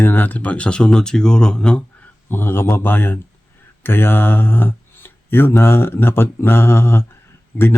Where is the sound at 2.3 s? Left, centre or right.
Left.